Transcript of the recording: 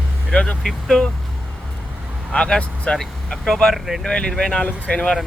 ఈరోజు 5th August, sorry, October 2024 శనివారం.